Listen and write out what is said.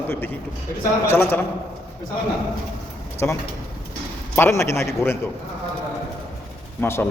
তো দেখি একটু। চালান চালান চালান, পারেন নাকি? নাকি ঘোরেন তো? মাশাআল্লাহ।